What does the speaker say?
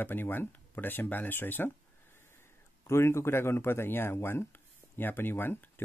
पनि 1, potassium balance रहेछ। क्लोरिनको कुरा गर्नुपर्दा यहाँ 1, यहाँ पनि 1, त्यो।